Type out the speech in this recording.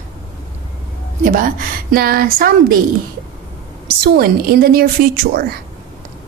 'Di ba? Na someday, soon, in the near future,